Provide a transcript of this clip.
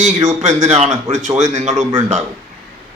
ഈ ഗ്രൂപ്പ് എന്തിനാണ്? ഒരു ചോദ്യം നിങ്ങളുടെ മുമ്പിൽ ഉണ്ടാകും.